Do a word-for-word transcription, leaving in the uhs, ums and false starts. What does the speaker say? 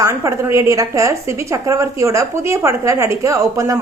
Don படத்தினுடைய director CP சக்கரவர்த்தியோட புதிய படத்துல நடிக்க ஒப்பந்தம்.